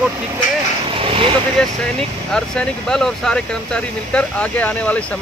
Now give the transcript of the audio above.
को ठीक करें, नहीं तो फिर ये सैनिक, अर्धसैनिक बल और सारे कर्मचारी मिलकर आगे आने वाले समय।